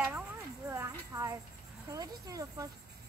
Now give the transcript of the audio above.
I don't want to do it. I'm tired. Can we just do the flips?